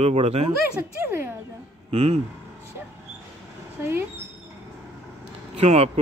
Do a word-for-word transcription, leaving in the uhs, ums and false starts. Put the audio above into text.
बढ़ रहे हैं। हो गए सच्ची से यार। हम्म। सही है। क्यों आपको?